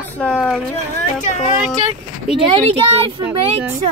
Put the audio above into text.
Awesome. So cool. We just went to GameStop, you guys.